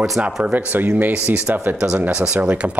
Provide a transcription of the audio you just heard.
It's not perfect, so you may see stuff that doesn't necessarily compile.